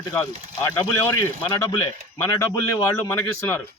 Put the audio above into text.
కాదు. ఆ డబ్బులు ఎవరి? మన డబ్బులే. మన డబ్బుల్ని వాళ్ళు మనకిస్తున్నారు.